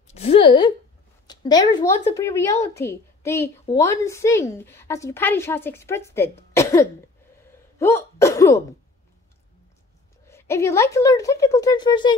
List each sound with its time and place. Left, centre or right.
0.1 s a woman's voice: left
6.5 s cough: centre
7.8 s throat clearing: centre
10.2 s a woman's voice: centre